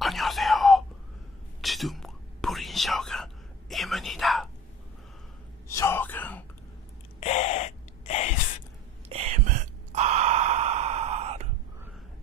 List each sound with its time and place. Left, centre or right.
0.0 s whispering: centre
5.7 s a sound: centre
7.2 s gasp: left
9.1 s sigh: right